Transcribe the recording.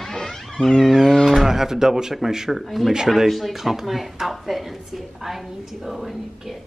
I have to double check my shirt to make sure they actually check my outfit and see if I need to go and get.